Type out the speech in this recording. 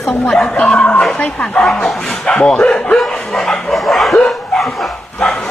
ส่งงวดอยู่ปีหนึ่งเคยค้างค่างวดบ่ บ่.